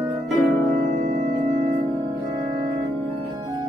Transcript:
(no speech)